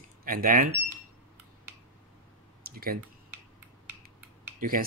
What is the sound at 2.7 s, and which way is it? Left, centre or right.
Typing, right.